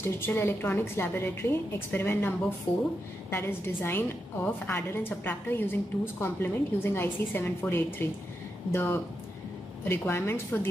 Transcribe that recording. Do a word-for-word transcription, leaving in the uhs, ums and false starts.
Digital Electronics Laboratory, experiment number four, that is design of adder and subtractor using two's complement using I C seven four eight three. The requirements for